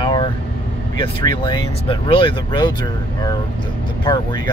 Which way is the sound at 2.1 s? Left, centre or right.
Left.